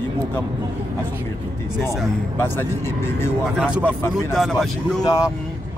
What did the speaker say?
Ye moko moto azomérite. Non, bazali ebele wana. Na so bafuluta na bajudo.